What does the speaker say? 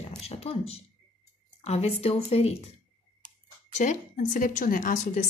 Și atunci aveți de oferit. Ce? Înțelepciune, asul de